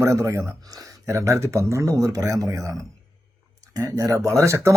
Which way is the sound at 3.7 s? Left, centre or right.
Right.